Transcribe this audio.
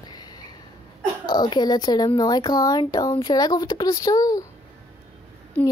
Okay, let's hit him. No, I can't. Should I go for the crystal?